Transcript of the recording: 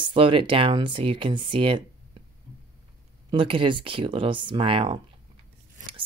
Slowed it down so you can see it. Look at his cute little smile.